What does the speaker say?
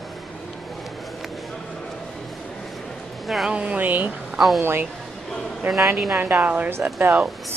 They're only. They're $99 at Belk's.